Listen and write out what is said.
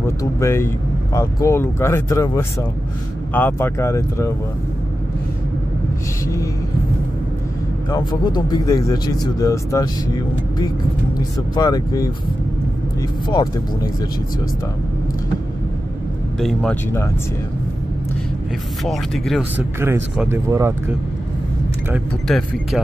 Tu bei alcoolul care trăbă sau apa care trăbă. Și am făcut un pic de exercițiu de ăsta și un pic mi se pare că e foarte bun exercițiul ăsta de imaginație. E foarte greu să crezi cu adevărat că ai putea fi chiar.